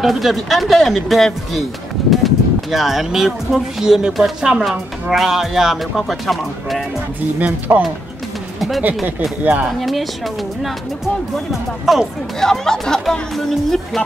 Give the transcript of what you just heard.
Dabi, dabi, ɛndɛ yɛ me birthday. Yeah, and me kɔ fie, me kɔ kyama nkora. Yeah, me kɔ kyama nkora no. Nti me ntɔn. Birthday. Yeah. Nyame ahyira wo. Na me kɔ dɔ de ma ba. Oh, I'm not me ni.